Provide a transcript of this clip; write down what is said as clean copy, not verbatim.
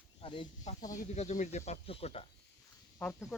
আর এই পাশাপাশি দুটো জমির যে পার্থক্যটা।